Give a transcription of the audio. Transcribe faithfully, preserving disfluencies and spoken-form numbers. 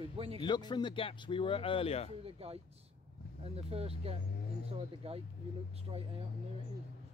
When you Look from the gaps we were at earlier. Through the gates, and the first gap inside the gate, you look straight out and there it is.